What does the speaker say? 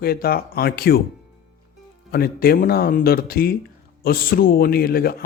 કહેતા આંખ્યું અને તેમના અંદરથી અશ્રુઓની, એટલે કે.